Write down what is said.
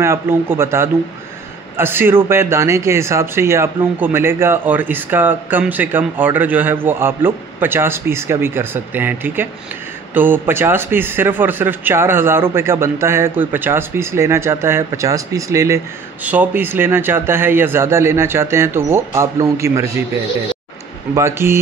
मैं आप लोगों को बता दूं, 80 रुपये दाने के हिसाब से ये आप लोगों को मिलेगा और इसका कम से कम ऑर्डर जो है वो आप लोग 50 पीस का भी कर सकते हैं, ठीक है। तो 50 पीस सिर्फ़ और सिर्फ 4000 रुपये का बनता है। कोई 50 पीस लेना चाहता है 50 पीस ले ले, 100 पीस लेना चाहता है या ज़्यादा लेना चाहते हैं तो वो आप लोगों की मर्ज़ी पे है। बाकी।